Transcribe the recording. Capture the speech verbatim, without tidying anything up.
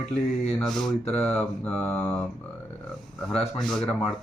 ಏನಾದರೂ ಈ ಥರ ಹರಾಸ್ಮೆಂಟ್ ವಗೇರೆ ಮಾಡ್ತಾ.